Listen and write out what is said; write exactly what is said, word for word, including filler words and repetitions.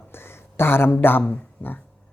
ตาดำๆนะ